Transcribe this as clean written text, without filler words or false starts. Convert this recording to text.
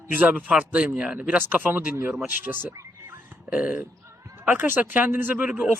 Güzel bir parktayım yani. Biraz kafamı dinliyorum açıkçası. Arkadaşlar kendinize böyle bir off.